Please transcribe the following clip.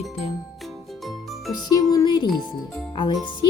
Усі вони різні, але всі